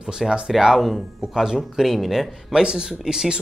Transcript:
Você rastrear por causa de um crime, né? Mas se isso